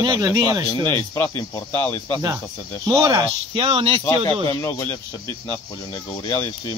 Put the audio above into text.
Ne gledam, ne pratim, ne, ispratim portal, ispratim šta se dešava. Moraš, htjeo, ne htjeo doći. Svakako je mnogo ljepše biti napolju nego u reality.